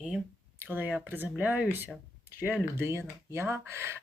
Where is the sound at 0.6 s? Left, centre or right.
Right.